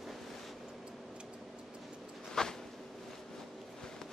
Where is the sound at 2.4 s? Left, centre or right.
Centre.